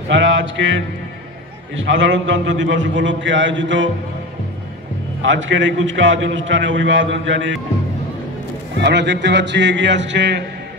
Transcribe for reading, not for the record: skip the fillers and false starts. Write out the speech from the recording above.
তারা আজকের এই সাধারণতন্ত্র দিবস উপলক্ষে আয়োজিত আজকের এই কুচকাওয়াজ অনুষ্ঠানে অভিবাদন জানিয়ে আমরা দেখতে পাচ্ছি এগিয়ে আসছে।